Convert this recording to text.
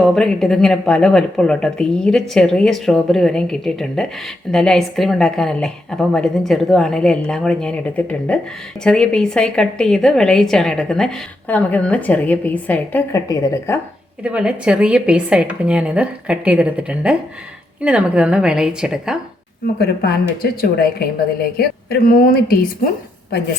Strawberry കിട്ടിയത് ഇങ്ങനെ പല വലുപ്പമുള്ളൂ കേട്ടോ. തീരെ ചെറിയ സ്ട്രോബെറി വരെയും കിട്ടിയിട്ടുണ്ട്. എന്തായാലും ഐസ്ക്രീം ഉണ്ടാക്കാനല്ലേ, അപ്പം വലുതും ചെറുതും ആണെങ്കിലും എല്ലാം കൂടെ ഞാൻ എടുത്തിട്ടുണ്ട്. ചെറിയ പീസായി കട്ട് ചെയ്ത് വിളയിച്ചാണ് എടുക്കുന്നത്. അപ്പോൾ നമുക്കിതൊന്ന് ചെറിയ പീസായിട്ട് കട്ട് ചെയ്തെടുക്കാം. ഇതുപോലെ ചെറിയ പീസായിട്ട് ഇപ്പം ഞാനിത് കട്ട് ചെയ്തെടുത്തിട്ടുണ്ട്. ഇനി നമുക്കിതൊന്ന് വിളയിച്ചെടുക്കാം. നമുക്കൊരു പാൻ വെച്ച് ചൂടായി കഴിയുമ്പോൾ അതിലേക്ക് ഒരു 3 ടീസ്പൂൺ പഞ്ചസാര.